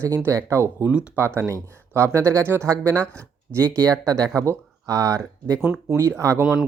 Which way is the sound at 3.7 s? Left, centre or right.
Right.